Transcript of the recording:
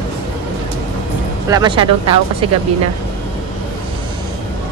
Wala masyadong tao kasi gabi na.